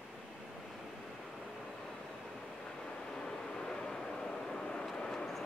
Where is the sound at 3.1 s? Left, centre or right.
Centre.